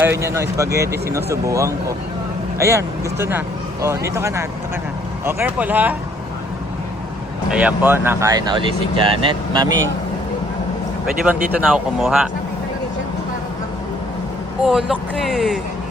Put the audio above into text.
Ayaw niya ng spaghetti, sinusubuan ko. Ayan, gusto na. Oh, dito ka na, dito ka na. Oh, careful ha. Ayan po, nakain na uli si Janet. Mami, pwede bang dito na ako kumuha? Oh, laki.